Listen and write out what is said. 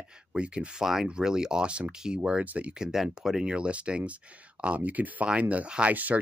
where you can find really awesome keywords that you can then put in your listings. You can find the high search